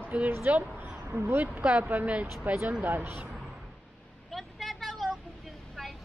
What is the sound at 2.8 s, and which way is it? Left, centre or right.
Speech, right.